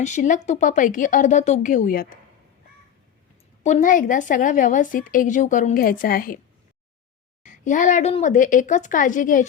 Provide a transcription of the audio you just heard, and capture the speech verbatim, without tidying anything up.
शिल्लक तुपापैकी अर्धा तूप घेऊयात. पुन्हा एकदा सगळा व्यवस्थित एकजीव करून घ्यायचा आहे. ह्या लाडूंमध्ये एकच काळजी घ्यायची.